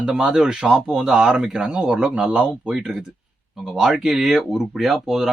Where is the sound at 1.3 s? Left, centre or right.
Right.